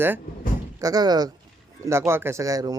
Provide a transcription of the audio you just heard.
आहे. काका, दाखवा कसं काय रूम.